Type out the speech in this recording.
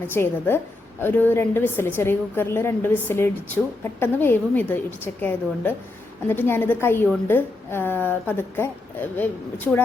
ചെയ്തത്. ഒരു 2 വിസിൽ, ചെറിയ കുക്കറിൽ 2 വിസിൽ ഇടിച്ചു. പെട്ടെന്ന് വേവും ഇത് ഇടിച്ചൊക്കെ ആയതുകൊണ്ട്. എന്നിട്ട് ഞാനിത് കൈ കൊണ്ട് പതുക്കെ ചൂടാ.